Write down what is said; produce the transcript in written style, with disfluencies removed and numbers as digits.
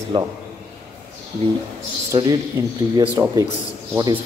Law. We studied in previous topics what is